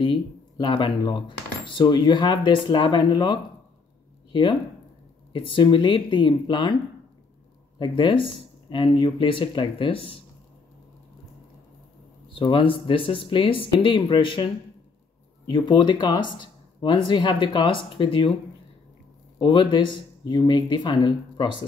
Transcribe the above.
The LabAnalogue. So you have this lab analog here. It simulates the implant like this, and you place it like this. So once this is placed in the impression, you pour the cast. Once you have the cast with you, over this you make the final process.